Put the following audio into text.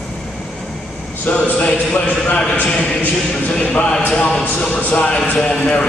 Southern States Pleasure Driving Championship presented by Talbot Silversides and Mary.